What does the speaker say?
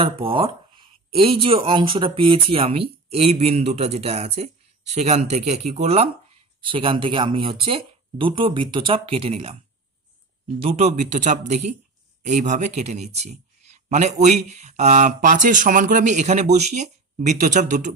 তারপর এই যে অংশটা পেয়েছি আমি, এই বিন্দুটা যেটা আছে সেখান থেকে কি করলাম, সেখান থেকে আমি হচ্ছে দুটো বৃত্তচাপ কেটে নিলাম। দুটো বৃত্তচাপ দেখি এইভাবে কেটে নিচ্ছি, মানে ওই 5-এর সমান করে আমি এখানে বসিয়ে বৃত্তচাপ দুটো।